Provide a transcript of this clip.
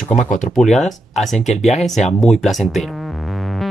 8,4 pulgadas hacen que el viaje sea muy placentero.